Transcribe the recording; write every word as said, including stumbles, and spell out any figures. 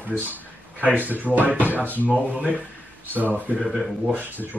This case to dry because it had some mould on it, so I've given it a bit of a wash to dry.